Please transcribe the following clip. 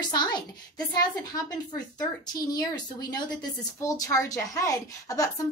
Sign. This hasn't happened for 13 years, so we know that this is full charge ahead about something.